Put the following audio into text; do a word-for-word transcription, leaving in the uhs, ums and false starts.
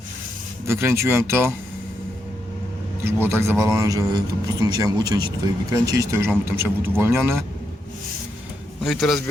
Wykręciłem to. Już było tak zawalone, że to po prostu musiałem uciąć i tutaj wykręcić. To już mamy ten przewód uwolniony. No i teraz.